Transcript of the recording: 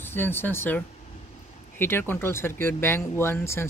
Oxygen sensor, heater control circuit, bang 1 sensor.